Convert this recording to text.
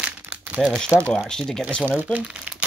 A bit of a struggle actually to get this one open.